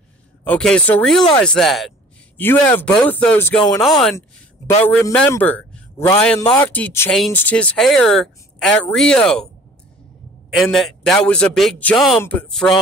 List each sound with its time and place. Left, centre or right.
0.4 s a woman's voice: centre
4.9 s a man's voice: centre
10.5 s a woman's voice: centre